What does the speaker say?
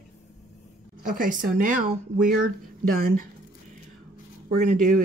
Okay, so now we're done. What we're gonna do